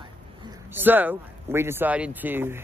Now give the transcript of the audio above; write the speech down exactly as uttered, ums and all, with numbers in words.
So, we decided to